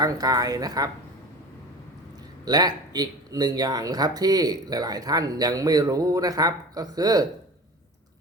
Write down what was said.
ร่างกายนะครับ และอีกหนึ่งอย่างนะครับที่หลาย ๆ ท่านยังไม่รู้นะครับ ก็คือ